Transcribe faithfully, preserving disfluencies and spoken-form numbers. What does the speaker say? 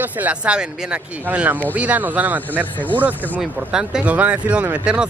Ellos se la saben bien aquí, saben la movida, nos van a mantener seguros, que es muy importante. Nos van a decir dónde meternos.